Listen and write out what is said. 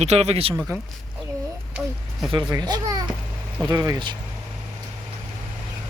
Bu tarafa geçin bakalım. Evet. Oy. O tarafa geç. Baba. O tarafa geç.